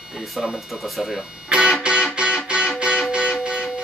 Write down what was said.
Y solamente toco hacia arriba.